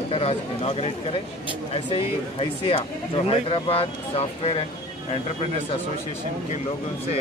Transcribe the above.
आज इनॉग्रेट करें। ऐसे ही हाइसिया जो Hyderabad software and entrepreneurs association के लोगों से।